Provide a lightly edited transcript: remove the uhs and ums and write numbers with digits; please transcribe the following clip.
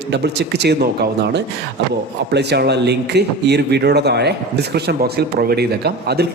Double check ചെയ്ത് നോക്കാവുന്നതാണ്. അപ്പോൾ അപ്ലൈ ചെയ്യാനുള്ള ലിങ്ക് ഈ ഒരു വീഡിയോയുടെ താഴെ ഡിസ്ക്രിപ്ഷൻ ബോക്സിൽ പ്രൊവൈഡ് ചെയ്തേക്കാം. അതിൽ.